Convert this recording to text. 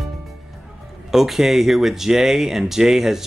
Okay, here with Jay, and Jay has